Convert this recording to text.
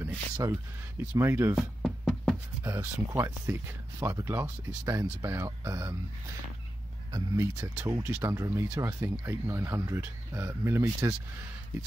It. So it's made of some quite thick fiberglass. It stands about a meter tall, just under a meter, I think 800-900 millimeters. It's